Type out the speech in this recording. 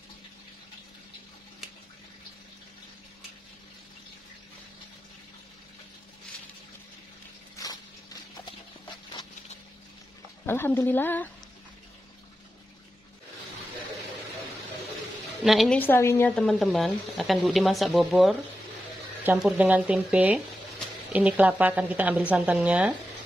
Alhamdulillah. Nah, ini sawinya teman-teman, akan dimasak bobor campur dengan tempe. Ini kelapa akan kita ambil santannya.